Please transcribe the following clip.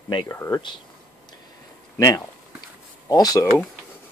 megahertz. Now, also,